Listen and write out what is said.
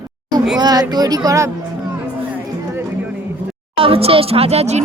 তৈরি করা হচ্ছে সাজা জিনিস।